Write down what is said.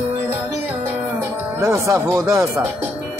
Dança, vô, dança.